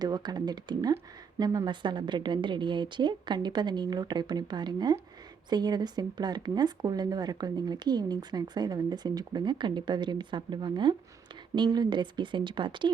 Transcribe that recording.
மெதுவாக கலந்து எடுத்திங்கன்னா நம்ம மசாலா பிரெட் வந்து ரெடி ஆயிடுச்சு. கண்டிப்பாக அதை நீங்களும் ட்ரை பண்ணி பாருங்கள். செய்கிறது சிம்பிளாக இருக்குங்க. ஸ்கூல்லேருந்து வர குழந்தைங்களுக்கு ஈவினிங் ஸ்நாக்ஸாக இதை வந்து செஞ்சு கொடுங்க. கண்டிப்பாக விரும்பி சாப்பிடுவாங்க. நீங்களும் இந்த ரெசிபி செஞ்சு பார்த்துட்டு.